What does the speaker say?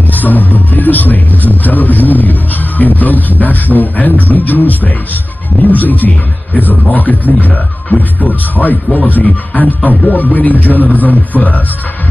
Some of the biggest names in television news in both national and regional space, News18 is a market leader which puts high quality and award-winning journalism first.